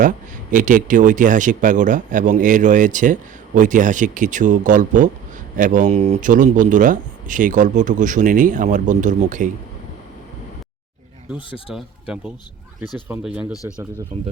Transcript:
এটি একটি ঐতিহাসিক প্যাগোডা এবং এর রয়েছে ঐতিহাসিক কিছু গল্প। এবং চলুন বন্ধুরা, সেই গল্পটুকু শুনে নিই আমার বন্ধুর মুখেই। Two sister temples. This is from the younger sister. This is from the